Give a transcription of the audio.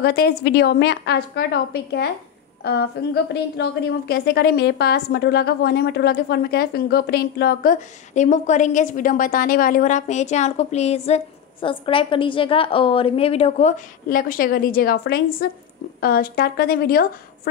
स्वागत है इस वीडियो में। आज का टॉपिक है fingerprint lock remove कैसे करें। मेरे पास मोटोरोला का फ़ोन है, मोटोरोला के फ़ोन में क्या है fingerprint lock remove करेंगे इस वीडियो में बताने वाले हूँ। और आप मेरे चैनल को प्लीज़ सब्सक्राइब कर लीजिएगा और मेरे वीडियो को लाइक और शेयर कर दीजिएगा। फ्रेंड्स स्टार्ट करते हैं वीडियो।